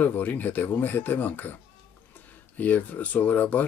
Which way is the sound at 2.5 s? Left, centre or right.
Left.